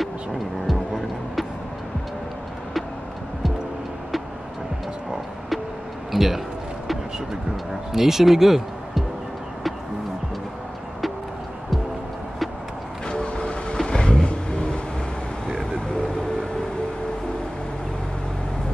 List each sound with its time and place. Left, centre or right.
0.7 s music: centre
6.1 s a man's voice: centre
7.9 s speech: centre
13.1 s vehicle: left